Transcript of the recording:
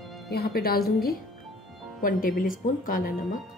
यहाँ पे डाल दूंगी 1 टेबल स्पून काला नमक।